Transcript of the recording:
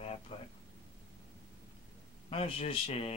That, but let's just say.